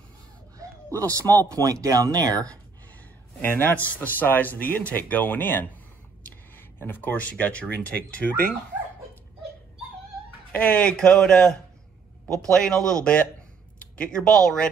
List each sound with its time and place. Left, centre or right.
0.9 s speech: right
3.3 s speech: left
10.5 s speech: centre